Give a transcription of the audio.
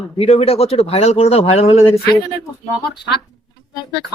Video video করছো, একটু viral করে দাও, ভাইরাল হলে দেখি। আমার সাত।